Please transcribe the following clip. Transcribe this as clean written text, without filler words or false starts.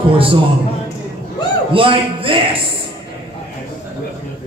Song. Like this!